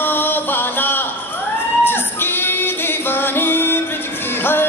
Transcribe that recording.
वाला जिसकी दीवानी ब्रिज की हर।